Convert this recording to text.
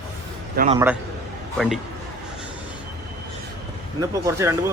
ഇതാണ് നമ്മുടെ വണ്ടി. ഇന്നിപ്പോൾ കുറച്ച് 2-3.